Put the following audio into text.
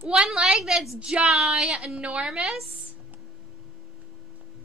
One leg that's ginormous.